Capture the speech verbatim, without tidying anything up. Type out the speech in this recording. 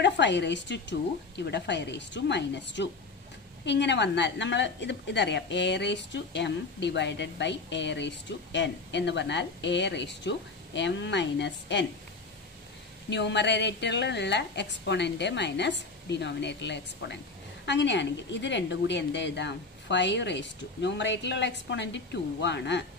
ഇവിടെ five raise to to, ഇവിടെ five raise to minus two. ഇങ്ങനെ വന്നാൽ നമ്മൾ ഇത് ഇതറിയാം, a raise to m divided by a raise to n എന്ന് പറഞ്ഞാൽ a raise to m minus n, ന്യൂമറേറ്ററിലുള്ള exponent minus ഡിനോമിനേറ്ററിലെ exponent. അങ്ങനെയാണെങ്കിൽ ഇത് രണ്ടും കൂടി എന്തെഴുതാം? Five raise to, ന്യൂമറേറ്ററിലുള്ള exponent to ആണ്.